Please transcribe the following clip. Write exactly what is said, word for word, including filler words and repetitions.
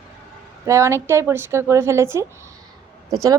প্রায় অনেকটাই পরিষ্কার করে ফেলেছি। তো চলো।